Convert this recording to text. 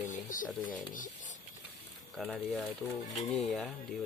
Ini satunya ini, karena dia itu bunyi ya di.